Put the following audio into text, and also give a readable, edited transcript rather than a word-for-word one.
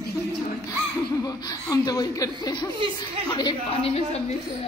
हम तो वही करते हैं और एक पानी में सब मिक्स हो।